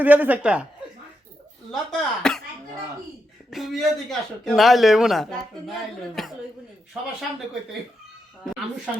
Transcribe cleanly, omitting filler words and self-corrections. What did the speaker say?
দিয়ে দিছে একটা। লতা, তুমি এদিকে আসো। না লইব না। সবার সামনে কইতে। আনুষঙ্গিক।